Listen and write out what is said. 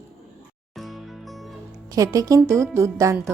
খেতে কিন্তু দুর্দান্ত।